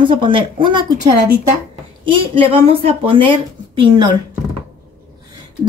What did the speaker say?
Vamos a poner una cucharadita y le vamos a poner pinol.